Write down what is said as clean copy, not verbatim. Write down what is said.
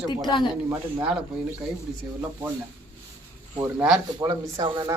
திட்டுறாங்க. நீ மட்டும் மேலே போயின்னு கைப்பிடி சேவெல்லாம் போடல. ஒரு நேரத்தை போல் மிஸ் ஆகணும்னா.